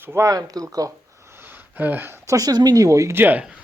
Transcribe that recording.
Suwałem tylko. Co się zmieniło i gdzie?